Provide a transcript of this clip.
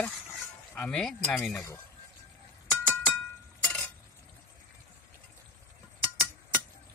আমি নামিয়ে নেব।